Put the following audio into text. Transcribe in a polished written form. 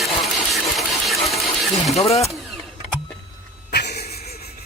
Dobre.